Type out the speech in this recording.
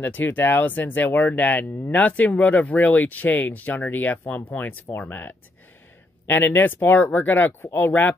The 2000s and learned that nothing would have really changed under the F1 points format. And in this part, we're going to wrap